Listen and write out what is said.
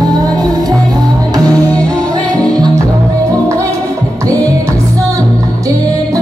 You take I go away, and then the sun, then the